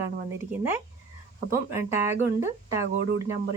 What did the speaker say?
ആണ് വന്നിരിക്കുന്നത്. അപ്പം ടാഗുണ്ട്, ടാഗോടുകൂടി നമ്പർ.